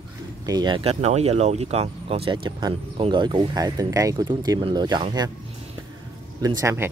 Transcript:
Thì kết nối Zalo với con sẽ chụp hình, con gửi cụ thể từng cây cô chú anh chị mình lựa chọn ha. Linh sam hạt.